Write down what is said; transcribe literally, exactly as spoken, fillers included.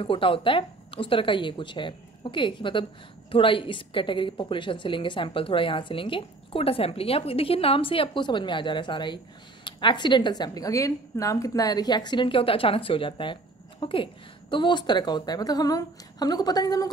कोटा होता है, उस तरह का ये कुछ है। ओके, कि मतलब थोड़ा इस कैटेगरी की पॉपुलेशन से लेंगे सैंपल, थोड़ा यहाँ से लेंगे, कोटा सैम्पलिंग। आप देखिए नाम से ही आपको समझ में आ जा रहा है सारा ही। Accidental sampling, again नाम कितना है, देखिए एक्सीडेंट क्या होता है, अचानक से हो जाता है। ओके, तो वो उस तरह का होता है, मतलब हम लोग हम लोग को पता नहीं था, हम लोग।